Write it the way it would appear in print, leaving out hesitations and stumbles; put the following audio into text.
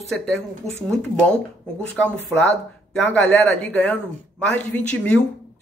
CETEC, um concurso muito bom, um concurso camuflado. Tem uma galera ali ganhando mais de 20 mil.